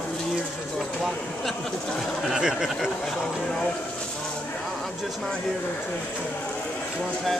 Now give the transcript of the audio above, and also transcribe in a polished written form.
Years of blocking. So, you know, I'm just not here to run past.